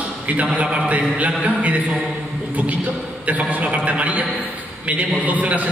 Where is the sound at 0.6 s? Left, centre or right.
Right.